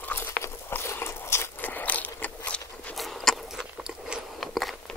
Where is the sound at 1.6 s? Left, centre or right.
Left.